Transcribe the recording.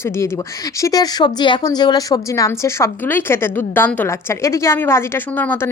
দিয়ে দিব। শীতের সবজি এখন যেগুলো সবজি নামছে সবগুলোই খেতে দুর্দান্ত লাগছে। আর এদিকে আমি ভাজিটা সুন্দর মতন।